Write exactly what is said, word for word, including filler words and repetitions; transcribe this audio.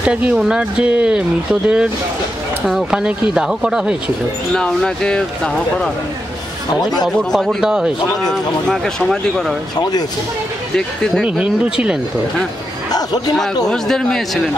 এটা কি ওনার যে মৃতদের ওখানে কি দাহ করা হয়েছিল? না, ওনাকে দাহ করা হয়নি। তাহলে কবর কবর দেওয়া হয়েছে। ওনাকে সমাধি করা হয়েছে। সমাধি হয়েছে। দেখতে উনি হিন্দু ছিলেন তো? হ্যাঁ, হ্যাঁ, ঘোষদের মেয়ে ছিলেন।